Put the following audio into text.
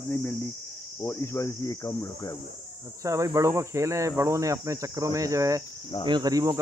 नहीं मिलनी और इस वजह से ये काम रुका हुआ है। अच्छा भाई, बड़ों का खेल है, बड़ों ने अपने चक्करों में जो है इन गरीबों का।